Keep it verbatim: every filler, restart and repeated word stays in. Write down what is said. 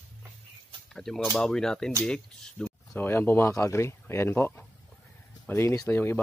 At yung mga baboy natin, B X. So ayan po mga ka-agri, ayan po. Malinis na yung iba.